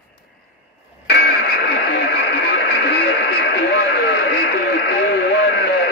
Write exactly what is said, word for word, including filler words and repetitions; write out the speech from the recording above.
One, Echo two one.